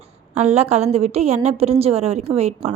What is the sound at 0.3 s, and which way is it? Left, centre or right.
A woman's voice, right.